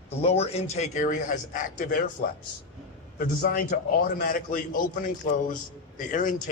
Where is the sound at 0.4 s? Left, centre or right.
Left.